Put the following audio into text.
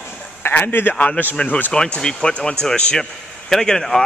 Andy the Irishman, who's going to be put onto a ship. Can I get an